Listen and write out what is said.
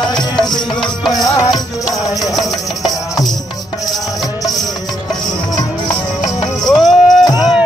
दिलों को यार चुराए हमें क्या हो गया है।